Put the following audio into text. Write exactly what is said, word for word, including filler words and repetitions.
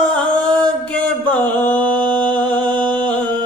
के बाद।